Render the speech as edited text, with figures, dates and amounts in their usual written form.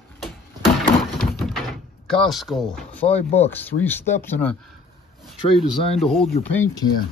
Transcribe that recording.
Costco, $5, 3 steps and a tray designed to hold your paint can.